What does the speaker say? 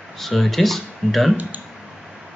So it is done.